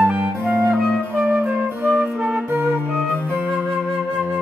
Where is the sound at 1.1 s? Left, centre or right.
Right.